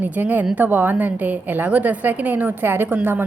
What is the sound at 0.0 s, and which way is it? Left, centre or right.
A woman's voice, right.